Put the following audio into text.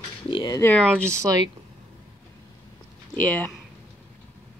Yeah, they're all just like, yeah.